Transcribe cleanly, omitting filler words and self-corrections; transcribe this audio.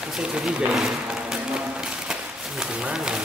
Saya curiga ini. Ini gimana?